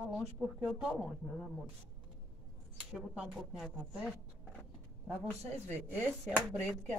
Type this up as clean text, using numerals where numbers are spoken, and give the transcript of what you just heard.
Longe porque eu tô longe, meus amores. Deixa eu botar um pouquinho aí pra perto, pra vocês verem. Esse é o breto que